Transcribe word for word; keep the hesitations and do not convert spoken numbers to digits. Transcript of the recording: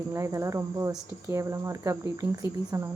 இதெல்லாம் ரொம்ப ஒஸ்ட்டு, கேவலமாக இருக்குது அப்படி இப்படின்னு சிபி சொன்னாங்க.